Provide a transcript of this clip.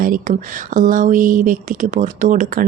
ആയിരിക്കും. അള്ളാഹു ഈ വ്യക്തിക്ക് പുറത്തു കൊടുക്കണം.